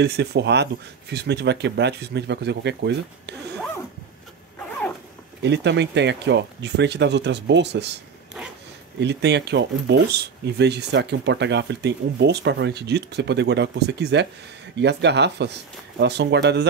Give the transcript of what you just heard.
Ele ser forrado, dificilmente vai quebrar, dificilmente vai fazer qualquer coisa. Ele também tem aqui, ó, de frente das outras bolsas, ele tem aqui, ó, um bolso. Em vez de ser aqui um porta-garrafa, ele tem um bolso propriamente dito, pra você poder guardar o que você quiser. E as garrafas, elas são guardadas.